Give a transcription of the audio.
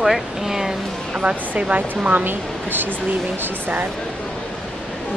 And I'm about to say bye to mommy because she's leaving, she said.